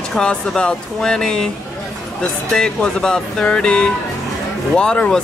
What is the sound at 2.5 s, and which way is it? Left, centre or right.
Speech, centre.